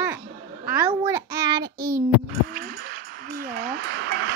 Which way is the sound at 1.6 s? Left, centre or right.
Right.